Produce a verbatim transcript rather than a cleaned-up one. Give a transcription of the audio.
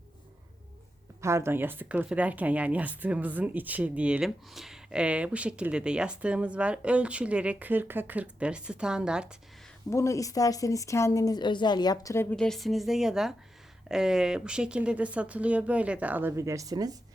Pardon, yastık kılıfı derken yani yastığımızın içi diyelim. Ee, bu şekilde de yastığımız var. Ölçüleri kırka kırktır, standart. Bunu isterseniz kendiniz özel yaptırabilirsiniz de ya da e, bu şekilde de satılıyor, böyle de alabilirsiniz.